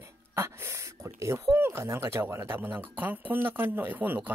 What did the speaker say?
あ、これ絵本かなんかちゃうかな。多分なんかこんな感じの絵本の感